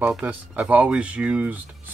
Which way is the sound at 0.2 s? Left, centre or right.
Right.